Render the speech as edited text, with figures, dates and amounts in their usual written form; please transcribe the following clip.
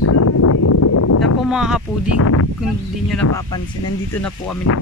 Yan po mga kapuding, kung hindi nyo napapansin, nandito na po kami.